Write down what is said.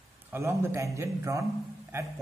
along the tangent drawn at